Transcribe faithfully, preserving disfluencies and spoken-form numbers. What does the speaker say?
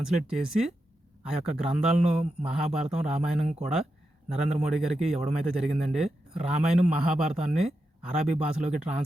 Translate చేసి ఆ యొక్క గ్రంథాలను మహాభారతం, రామాయణం కూడా నరేంద్ర మోడీ గారికి ఇవ్వడం అయితే జరిగిందండి. రామాయణం, మహాభారతాన్ని అరబీ భాషలోకి ట్రాన్స్.